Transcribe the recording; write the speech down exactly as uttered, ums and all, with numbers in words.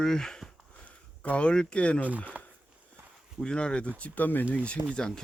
가을께는 우리나라에도 집단 면역이 생기지 않겠.